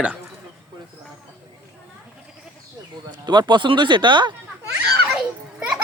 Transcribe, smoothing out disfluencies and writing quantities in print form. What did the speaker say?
তোমার পছন্দ হয়েছে এটা?